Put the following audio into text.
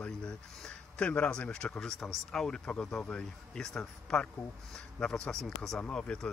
Kolejny. Tym razem jeszcze korzystam z aury pogodowej. Jestem w parku na wrocławskim Kozanowie. To